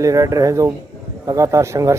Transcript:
Rider हैं जो लगातार संघर्ष।